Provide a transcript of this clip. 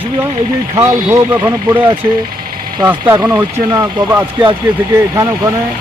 এই যে খাল ঘোপ এখনো পড়ে আছে, রাস্তা এখনো হচ্ছে না। কবে আজকে আজকে থেকে এখানে ওখানে।